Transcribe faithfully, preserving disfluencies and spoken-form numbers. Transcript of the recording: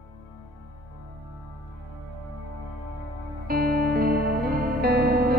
(no speech)